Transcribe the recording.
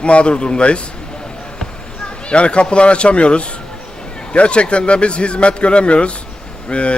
Mağdur durumdayız. Yani kapılar açamıyoruz. Gerçekten de biz hizmet göremiyoruz.